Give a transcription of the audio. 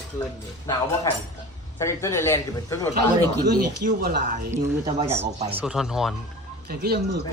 คืนนี่ หนาวบ่แข่งฉันจะได้แรงขึ้นไปทั้งหมด บ่ได้กิน คืนนี้คิวบ่หลาย อยู่แต่ว่าอยากออกไป สูตรฮอน แต่ก็ยังมือ